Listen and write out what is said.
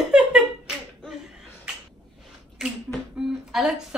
I look so